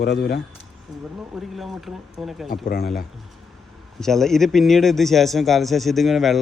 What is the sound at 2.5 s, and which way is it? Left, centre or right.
Speech, left.